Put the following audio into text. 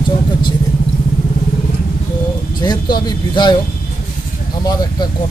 চৌকের ছেলে। তো যেহেতু আমি বিধায়ক, আমার একটা।